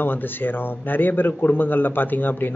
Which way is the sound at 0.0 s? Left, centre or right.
Left.